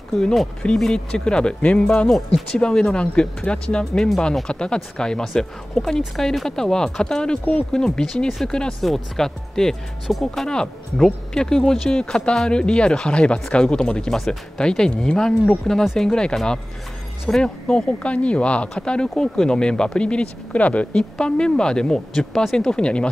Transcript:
空のプリビレッジクラブメンバーの一番上のランク、プラチナメンバーの方が使えます。他に使える方はカタール航空のビジネスクラスを使って、そこから650カタールリアル払えば使うこともできます。だいたい2万6、7千円ぐらいかな。それの他にはカタール航空のメンバー、プリビレッジクラブ一般メンバーでも10%オフになります。